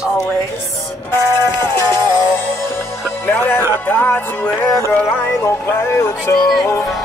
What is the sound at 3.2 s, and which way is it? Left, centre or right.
Music, left.